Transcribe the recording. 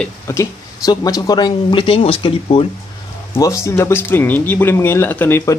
Okay, so macam korang boleh tengok sekalipun, valve seal double spring ni dia boleh mengelakkan daripada